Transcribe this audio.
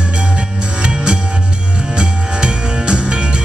(no speech)